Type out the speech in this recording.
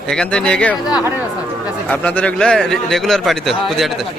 এখান থেকে নিয়ে গিয়ে আপনাদের এগুলা রেগুলার পার্টি তো প্রতিহাটিতে।